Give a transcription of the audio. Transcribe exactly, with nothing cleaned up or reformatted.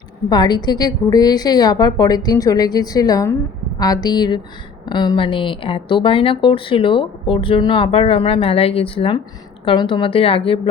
বাড়ি থেকে ঘুরে এসেই আবার পরের দিন চলে গেছিলাম আদির, মানে এত বায়না করছিল, ওর জন্য আবার আমরা মেলায় গেছিলাম। কারণ তোমাদের আগে।